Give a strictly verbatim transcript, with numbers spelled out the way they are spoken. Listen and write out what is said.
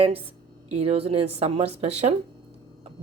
Friends, ఈరోజు నేను summer special.